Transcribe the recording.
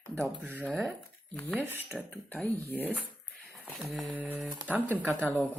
Dobrze, jeszcze tutaj jest w tamtym katalogu.